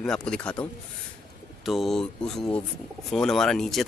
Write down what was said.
मैं आपको दिखाता हूँ। तो वो फ़ोन हमारा नीचे।